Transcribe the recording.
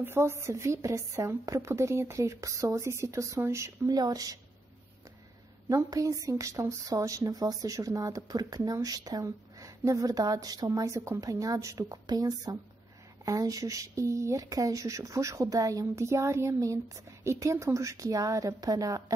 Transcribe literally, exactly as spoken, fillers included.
A vossa vibração para poderem atrair pessoas e situações melhores. Não pensem que estão sós na vossa jornada, porque não estão. Na verdade, estão mais acompanhados do que pensam. Anjos e arcanjos vos rodeiam diariamente e tentam vos guiar para